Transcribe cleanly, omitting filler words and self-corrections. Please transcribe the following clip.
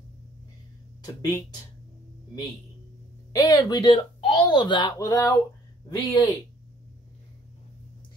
To beat me. And we did all of that without V8.